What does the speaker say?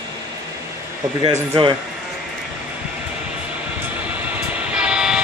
Hope you guys enjoy.